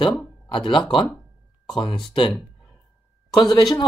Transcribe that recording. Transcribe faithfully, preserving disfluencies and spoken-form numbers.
Term adalah con constant. Conservation.